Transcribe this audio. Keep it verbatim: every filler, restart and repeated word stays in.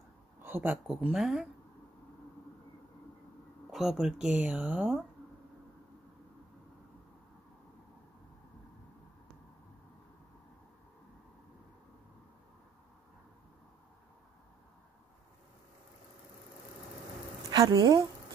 호박고구마 구워볼게요. 하루에.